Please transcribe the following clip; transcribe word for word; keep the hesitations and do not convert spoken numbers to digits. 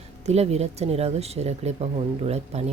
तिला विराजच्या निरागस चेहऱ्याकडे पाहून डोळ्यात पाणी.